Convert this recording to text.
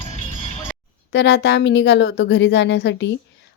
तर आता आम्ही निघालो होतो घरी जाण्यासाठी.